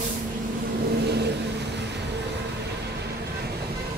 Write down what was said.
(no speech)